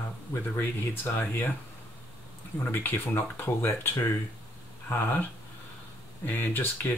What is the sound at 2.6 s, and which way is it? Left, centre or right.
Speech, left.